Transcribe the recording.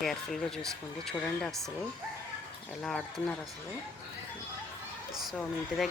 కేర్ఫుల్గా చూసుకోండి. చూడండి అసలు ఎలా ఆడుతున్నారు అసలు. సో మీ ఇంటి దగ్గర.